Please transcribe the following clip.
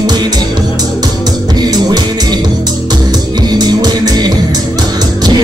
Weenie, Teeny weenie, eeny weenie.